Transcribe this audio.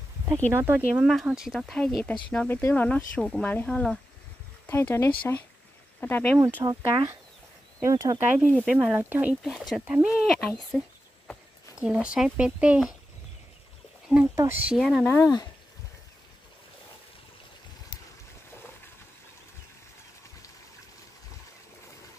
Ta khi nó tôi chỉ mà không chỉ tao thay gì, ta chỉ nó bé tứ là nó sủ của mà lấy họ là thay cho nên sai. Và ta bé muốn cho cá, bé muốn cho cái thì bé mà nó cho ít bé cho ta mẹ ai xứ. Chỉ là sai bé tê nâng to xía nào đó.